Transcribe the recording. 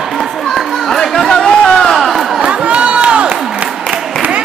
¡Vale, Cántaro! ¡Vamos!